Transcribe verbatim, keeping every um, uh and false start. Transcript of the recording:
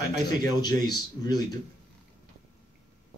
I, I think L J's really de-